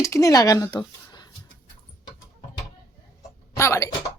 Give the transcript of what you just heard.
কিনে লাগানো তো। বাবারে।